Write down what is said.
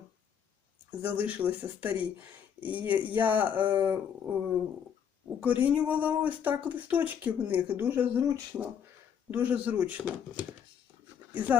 Залишилися старі. І я укорінювала ось так листочки в них. Дуже зручно, дуже зручно. І зараз.